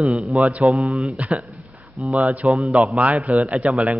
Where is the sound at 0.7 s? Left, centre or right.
Right.